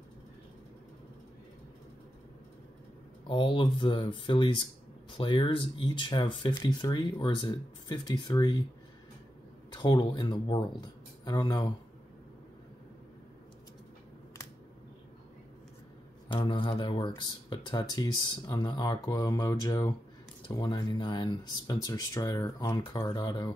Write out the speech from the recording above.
All of the Phillies players each have 53, or is it 53 total in the world? I don't know. I don't know how that works, but Tatis on the Aqua Mojo to 199, Spencer Strider on card auto.